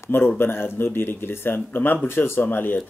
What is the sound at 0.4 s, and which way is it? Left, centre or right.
Speech, left.